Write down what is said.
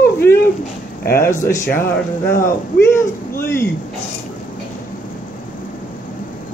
Him as they shouted out with glee.